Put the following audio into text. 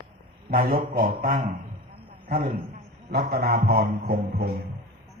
นายกก่อตั้ง ท่านรัตนาพรคงพรหม